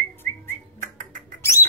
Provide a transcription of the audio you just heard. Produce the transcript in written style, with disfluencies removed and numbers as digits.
(no speech)